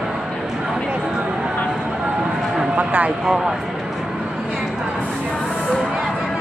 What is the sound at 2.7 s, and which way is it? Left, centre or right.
Speech, right.